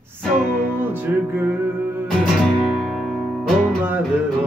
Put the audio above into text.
Soldier girl, oh my little.